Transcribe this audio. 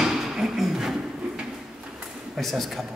Weißt du, das kaputt?